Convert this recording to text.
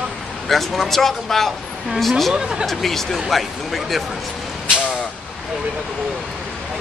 That's what I'm talking about. To me, it's still white. Don't make a difference.